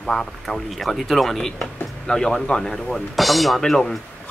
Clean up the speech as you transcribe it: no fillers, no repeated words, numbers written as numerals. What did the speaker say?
วาวแบบเกาหลีก่อนที่จะลงอันนี้ เราย้อนก่อนนะฮะทุกคนเราต้องย้อนไปลง